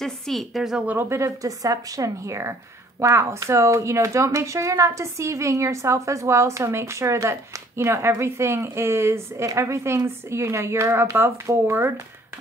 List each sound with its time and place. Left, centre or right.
0.0 s a woman's voice: centre
0.8 s a woman's voice: right
1.4 s a woman's voice: right